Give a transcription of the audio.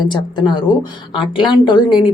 చెప్తున్నారు. అట్లాంటి వాళ్ళు నేను.